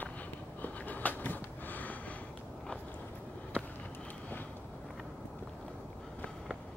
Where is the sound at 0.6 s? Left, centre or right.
Left.